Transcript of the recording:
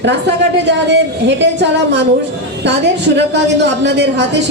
রাস্তাঘাটে যাদের হেঁটে চলা মানুষ, তাদের সুরক্ষা কিন্তু আপনাদের হাতে।